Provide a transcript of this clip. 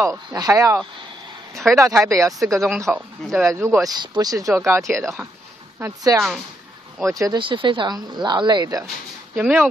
还要回到台北要4个钟头，对吧？如果是不是坐高铁的话，那这样我觉得是非常劳累的。有没有？